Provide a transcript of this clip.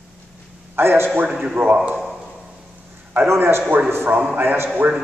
I ask, where did you grow up? I don't ask where you're from, I ask, where did